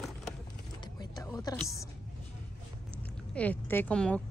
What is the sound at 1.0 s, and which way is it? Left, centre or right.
Music, centre.